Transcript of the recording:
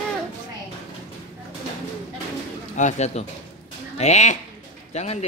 Awas jatuh. Jangan.